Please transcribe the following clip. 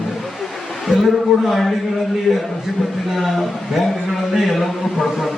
ಎಲ್ಲರೂ ಕೂಡ ಹಳ್ಳಿಗಳಲ್ಲಿ ಕೃಷಿ ಪತ್ತಿನ ಬ್ಯಾಂಕ್ಗಳಲ್ಲೇ ಎಲ್ಲವನ್ನೂ ಪಡ್ಕೊಂಡು.